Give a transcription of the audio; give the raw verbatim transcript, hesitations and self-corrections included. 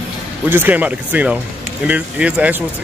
We just came out the casino, and it is actual.